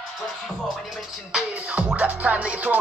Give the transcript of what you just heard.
Went too far when you mentioned beers. All that time that you throw.